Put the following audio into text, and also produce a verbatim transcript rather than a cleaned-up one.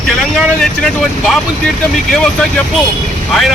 తెలంగాణ తెచ్చినటువంటి బాపుని తిడితే మీకు ఏమొస్తాయి చెప్పు. ఆయన.